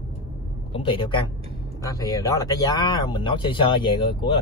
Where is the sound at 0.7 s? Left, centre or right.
Left.